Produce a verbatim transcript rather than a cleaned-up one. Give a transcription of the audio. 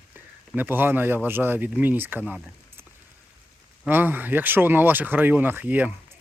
Непогана, я вважаю, відмінність Канади. А якщо на ваших районах є.